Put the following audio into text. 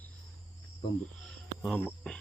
Pump. ஆமாம்.